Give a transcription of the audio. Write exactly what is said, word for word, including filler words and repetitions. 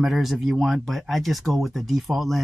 If you want, but I just go with the default lens.